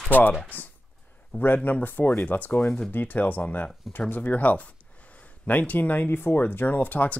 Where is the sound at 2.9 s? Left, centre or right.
Left.